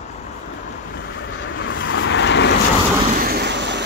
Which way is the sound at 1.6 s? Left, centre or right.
Left.